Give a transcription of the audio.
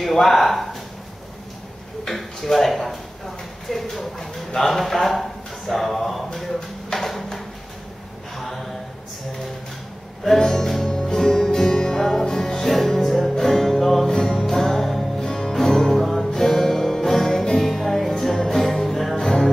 ชื่อว่า อะไรครับ เชื่อที่ลงไป พร้อมนะครับสอง หากเธอ เป็นภูเขาฉันจะเป็นต้นไม้ โอบกอดเธอไว้ไม่ให้เธอเหน็บหนาว